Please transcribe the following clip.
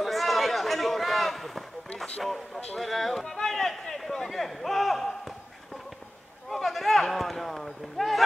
Ho visto troppo. No, no.